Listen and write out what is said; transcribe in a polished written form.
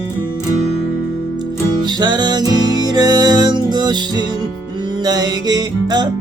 사랑이란 것은 나에게.